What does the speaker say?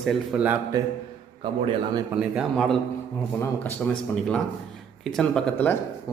Shelf, லேப்டு, cupboard எல்லாமே பண்ணியிருக்கேன். Model போனால் நம்ம கஸ்டமைஸ் பண்ணிக்கலாம். கிச்சன் பக்கத்தில்.